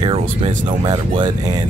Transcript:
Errol Spence no matter what, and